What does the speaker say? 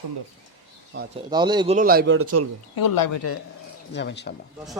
সুন্দর। আচ্ছা, তাহলে এগুলো লাইব্রেরিতে চলবে। এগুলো লাইব্রেরিতে যাবে ইনশাল্লাহ।